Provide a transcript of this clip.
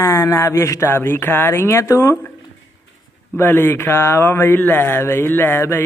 Nabia strawberry खा रही है तू, भली खा भाई, ले भाई ले भाई।